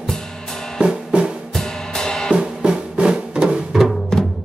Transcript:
(no speech)